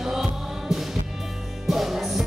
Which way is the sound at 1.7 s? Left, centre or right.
Centre.